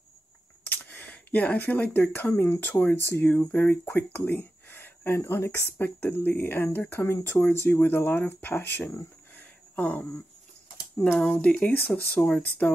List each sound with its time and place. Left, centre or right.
0.7 s speech: left
9.3 s a sound: left
11.4 s speech: centre